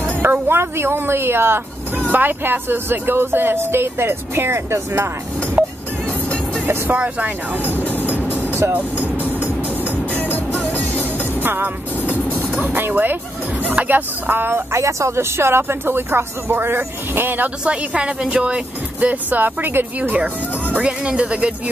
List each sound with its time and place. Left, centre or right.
0.2 s a sound: right
0.6 s speech: right
2.1 s speech: right
5.6 s music: right
6.9 s speech: right
8.7 s music: right
10.1 s music: left
11.4 s speech: right
14.4 s speech: right
14.8 s speech: right
17.6 s speech: right
20.0 s speech: right